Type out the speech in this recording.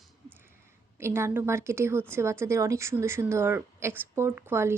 এই নান্নু মার্কেটে হচ্ছে বাচ্চাদের অনেক সুন্দর সুন্দর এক্সপোর্ট কোয়ালিটি।